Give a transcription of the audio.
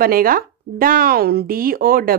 बनेगा down, DOWN।